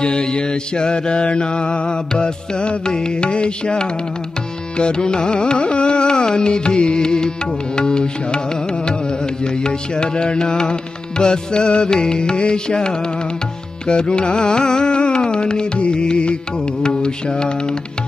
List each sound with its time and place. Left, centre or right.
0.0 s mantra: left
4.7 s carnatic music: left
9.4 s carnatic music: left
13.8 s mantra: left